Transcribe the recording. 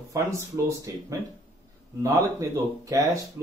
Funds flow statement, ನಾಲ್ಕನೇದು cash flow.